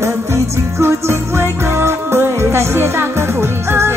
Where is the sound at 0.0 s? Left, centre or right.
Right.